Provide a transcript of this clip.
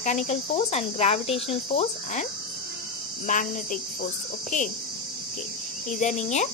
Mechanical force and gravitational force and magnetic force. Okay, இதை நீங்கள்.